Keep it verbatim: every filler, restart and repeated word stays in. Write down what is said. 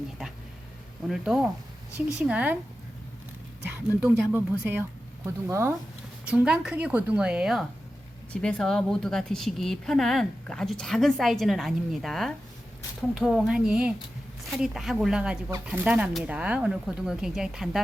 오늘도 싱싱한, 자, 눈동자 한번 보세요. 고등어 중간 크기 고등어예요. 집에서 모두가 드시기 편한 그 아주 작은 사이즈는 아닙니다. 통통하니 살이 딱 올라가지고 단단합니다. 오늘 고등어 굉장히 단단.